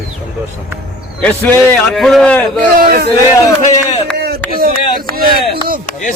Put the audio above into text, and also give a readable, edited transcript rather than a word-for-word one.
சந்தோஷம். இயேசுவே அற்புதம், இயேசுவே அதிசயம், இயேசுவே அற்புதம்.